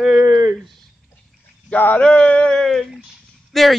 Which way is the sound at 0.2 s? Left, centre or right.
Right.